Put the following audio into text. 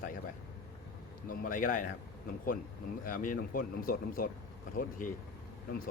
ใส่เข้าไป นมอะไรก็ได้นะครับ นมข้นนมไม่ใช่นมข้นนมสดนมสดขอโทษทีนมสด